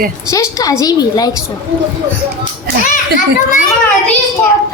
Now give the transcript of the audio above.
શ્રેષ્ઠા જેવી લાગશો.